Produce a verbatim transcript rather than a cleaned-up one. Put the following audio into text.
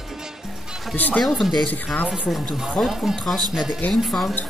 De stijl van deze graven vormt een groot contrast met de eenvoud.